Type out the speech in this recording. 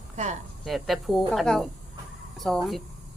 ค่ะ แต่ผู้อัน 992 สิ